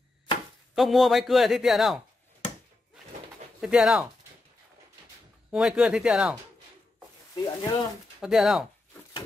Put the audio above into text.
Có mua máy cưa là thấy tiện không? Thấy tiện không? Mua máy cưa thấy tiện không? Tiện chứ. Có tiện không?